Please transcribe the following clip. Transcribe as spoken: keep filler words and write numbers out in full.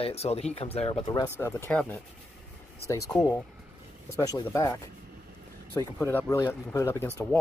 So the heat comes there, but the rest of the cabinet stays cool, especially the back. So you can put it up really, you can put it up against a wall.